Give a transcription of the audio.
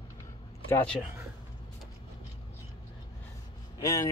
Gotcha. And